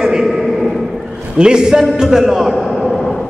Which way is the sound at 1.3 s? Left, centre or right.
Centre.